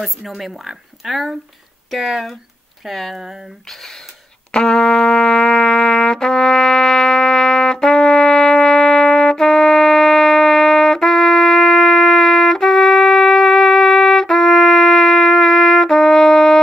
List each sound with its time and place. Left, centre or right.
0.4 s speech: centre
4.5 s brass instrument: left
4.7 s trumpet: centre